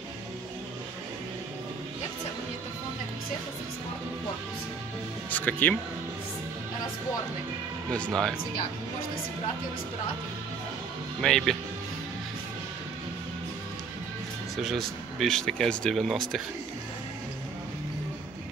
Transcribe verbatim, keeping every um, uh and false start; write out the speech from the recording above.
Як це магнітофонна касета з розборним корпусом? З каким? З розборним. Не знаю. Це як? Можна зібрати і розбирати? Maybe. Це вже з- більш таке з дев'яностих.